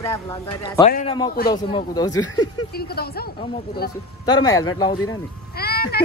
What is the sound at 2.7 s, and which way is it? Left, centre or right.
Speech, left.